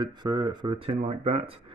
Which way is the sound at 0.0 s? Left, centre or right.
Centre.